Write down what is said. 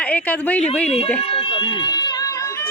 एकाच बहिणी बहिणी त्या.